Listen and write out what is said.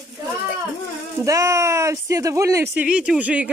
Да, все довольны, все, видите, уже играют.